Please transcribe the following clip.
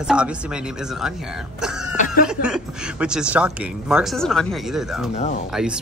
Obviously my name isn't on here, which is shocking. Mark's isn't on here either though. I know. I used